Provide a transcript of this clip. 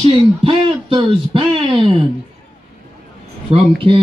Panthers Band from Canada.